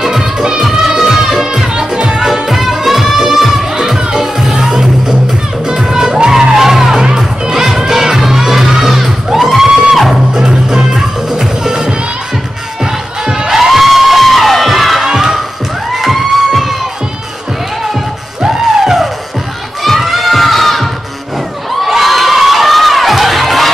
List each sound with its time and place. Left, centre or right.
0.0 s music: centre
2.3 s music: centre
10.3 s music: centre
13.5 s music: centre
18.4 s music: centre
19.8 s crowd: centre
21.8 s children shouting: centre